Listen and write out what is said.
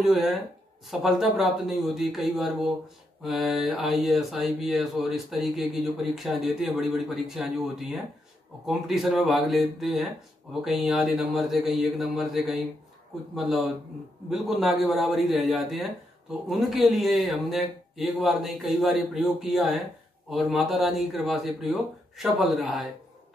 जो है सफलता प्राप्त नहीं होती। कई बार वो IAS, IPS और इस तरीके की जो परीक्षाएं देते हैं, बड़ी बड़ी परीक्षाएं जो होती हैं, और कंपटीशन में भाग लेते हैं, और वो कहीं आधे नंबर से, कहीं एक नंबर से, कहीं कुछ मतलब बिल्कुल ना के बराबर ही रह जाते हैं। तो उनके लिए हमने एक बार नहीं कई बार ये प्रयोग किया है और माता रानी की कृपा से प्रयोग सफल रहा है।